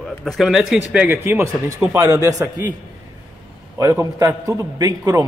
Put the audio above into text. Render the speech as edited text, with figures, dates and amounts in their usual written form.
Das caminhonetes que a gente pega aqui, moçada, a gente comparando essa aqui, olha como tá tudo bem cromado.